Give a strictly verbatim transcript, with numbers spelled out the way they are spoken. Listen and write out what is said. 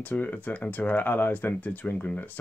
To, to, and to her allies than it did to England itself.